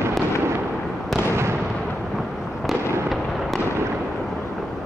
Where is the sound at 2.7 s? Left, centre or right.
Centre.